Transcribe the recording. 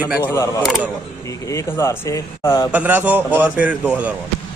2000 वाट। 2000 वाट। ठीक है, 1000 से 1500 और फिर 2000 वाट।